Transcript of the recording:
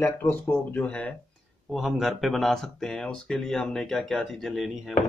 Electroscope जो है वो हम घर पे बना सकते हैं। उसके लिए हमने क्या क्या चीज़ें लेनी है वो।